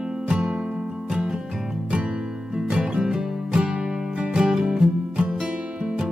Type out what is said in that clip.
(no speech)